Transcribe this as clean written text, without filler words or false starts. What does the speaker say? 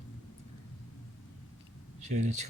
Şöyle.